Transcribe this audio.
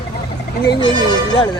இங்கே இங்கே இங்கே இதாள்.